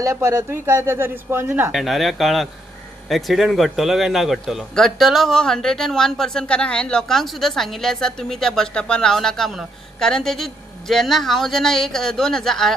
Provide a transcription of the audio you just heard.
जाल्यार परतूय काय तेजो रिस्पॉन्स ना. येणाऱ्या काळाक एक्सिडंट घडटलो काय ना घडटलो? घडटलो हो 101%, कारण हांवें लोकांक सुद्दां सांगिल्लें आसा तुमी त्या बस स्टॉपार रावनाका म्हणून. कारण तेजी जेन्ना हांव जेन्ना एक 2000.